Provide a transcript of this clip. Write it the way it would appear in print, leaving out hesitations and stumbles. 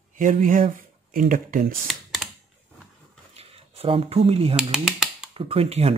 Here we have inductance from 2 millihenry to 20 Henry.